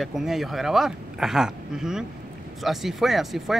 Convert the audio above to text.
Con ellos a grabar. Ajá. Así fue, así fue.